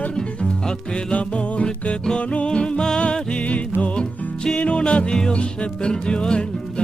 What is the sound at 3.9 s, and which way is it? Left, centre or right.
Music, centre.